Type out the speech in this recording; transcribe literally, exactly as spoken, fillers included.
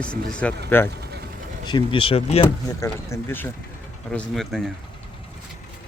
сімдесят п'ять. Чим більше об'єм, як кажуть, тим більше розмитнення.